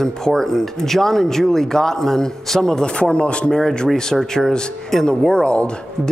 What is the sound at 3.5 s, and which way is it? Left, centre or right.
A man's voice, centre.